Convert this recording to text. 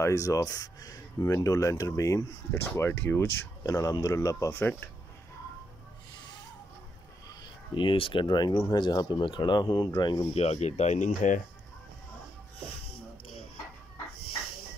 Size of window lintel beam, it's quite huge and alhamdulillah perfect. ये इसका drawing room है जहाँ पे मैं खड़ा हूँ। ड्राइंग रूम के आगे डाइनिंग है।